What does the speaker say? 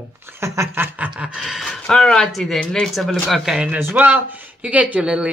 Alrighty then, let's have a look. Okay, and as well, you get your little